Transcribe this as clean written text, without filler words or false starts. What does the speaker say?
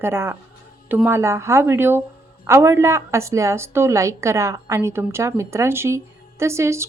करा. तुम्हाला हा व्हिडिओ आवडला असल्यास तो लाईक करा आणि तुमच्या मित्रांशी तसेच.